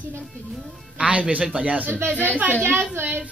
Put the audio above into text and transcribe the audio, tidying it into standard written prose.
Ah, el beso del payaso. El beso del payaso es.